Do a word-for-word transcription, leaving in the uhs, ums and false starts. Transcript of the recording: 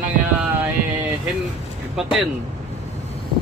Ng uh, eh, hem, ipatin.